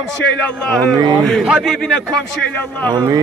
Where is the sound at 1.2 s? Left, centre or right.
Centre.